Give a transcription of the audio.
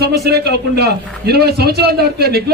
సమస్యలే కాకుండా 20 సంవత్సరాలు దాటితే.